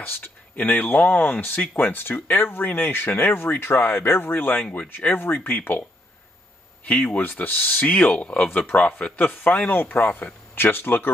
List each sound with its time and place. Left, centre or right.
0.0 s speech: left
7.9 s speech: centre; by 11.1 s left